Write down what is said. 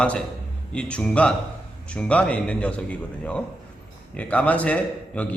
이 중간에 있는 녀석이거든요. 예, 까만색 여기.